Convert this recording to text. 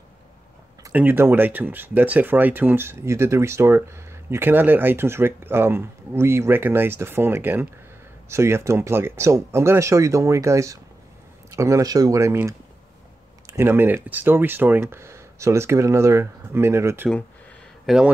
And you're done with iTunes. That's it for iTunes. You did the restore. You cannot let iTunes re-recognize the phone again, so you have to unplug it. So I'm going to show you, don't worry guys, I'm going to show you what I mean in a minute. It's still restoring, so let's give it another minute or two. And I want